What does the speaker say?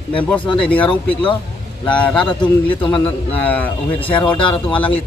Members mane ning arongpiklo, la rat atum nelitum aphan, shareholder atum alangli.